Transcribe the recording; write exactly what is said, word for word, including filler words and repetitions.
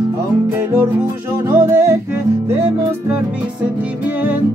Aunque el orgullo no deje de mostrar mis sentimientos.